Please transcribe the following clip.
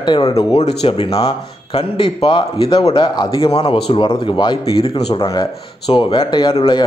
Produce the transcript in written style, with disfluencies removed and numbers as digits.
வேட்டையாடு ஓடிச்சு அப்படின்னா கண்டிப்பாக இதை விட அதிகமான வசூல் வர்றதுக்கு வாய்ப்பு இருக்குன்னு சொல்கிறாங்க. ஸோ வேட்டையாடு.